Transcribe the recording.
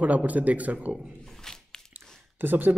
फटाफट से देख सको। तो सबसे